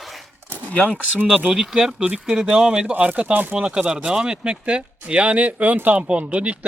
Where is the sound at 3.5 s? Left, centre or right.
Centre.